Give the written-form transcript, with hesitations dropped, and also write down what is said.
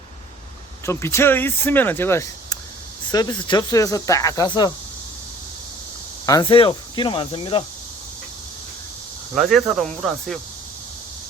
좀 비쳐 있으면은 제가 서비스 접수해서 딱 가서 안 세요. 기름 안 셉니다. 라지에타도 물 안 세요.